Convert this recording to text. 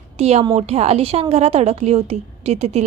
ती या मोठ्या अलिशान घरात अडकली होती, जिथे तिला.